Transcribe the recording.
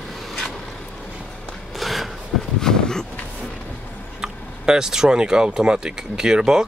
S-Tronic automatic gearbox.